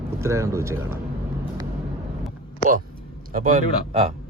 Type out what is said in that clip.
ഉത്തരാഖണ്ഡ് വെച്ച് കാണാം. അപ്പോൾ ആ.